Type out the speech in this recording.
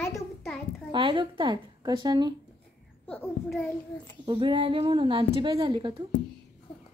पाय दुखतात. कशाने? उभी राहिली म्हणून. आजीबाई झाली का तू?